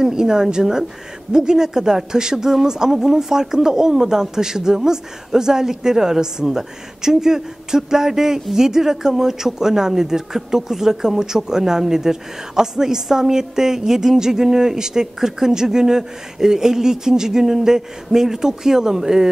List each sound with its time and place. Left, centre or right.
0.0 s a woman's voice: centre